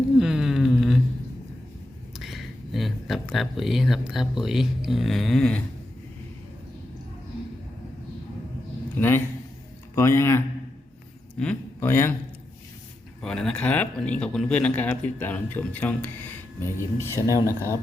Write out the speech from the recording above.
หลับตาปุ๋ยหลับตาปุ๋ย ไหน พอยังอ่ะ พอยัง พอแล้วนะครับ วันนี้ขอบคุณเพื่อนนะครับที่ติดตามรับชมช่อง แมวยิ้ม Channel นะครับ